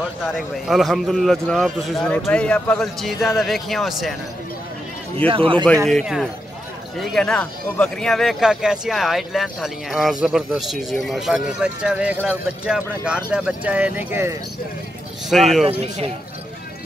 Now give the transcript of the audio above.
और तारिक भाई? अल्हम्दुलिल्लाह जनाब, तुसी सुनाओ? भाई, ਆਪਾਂ ਕੋਲ ਚੀਜ਼ਾਂ ਤਾਂ ਵੇਖੀਆਂ ਉਸੇ ਨਾ। ये दोनों भाई एक ही हैं। ठीक है ना, वो बकरियां वेखा कैसियां हाइट लेंथ वालियां। हाँ, जबरदस्त चीज़ है माशाअल्लाह। बाकी बच्चा वेख ला, बच्चा अपने घर दा बच्चा है, नहीं कि सही हो गया, सही।